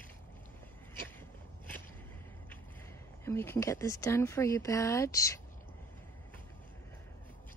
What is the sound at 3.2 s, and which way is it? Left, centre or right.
Speech, centre.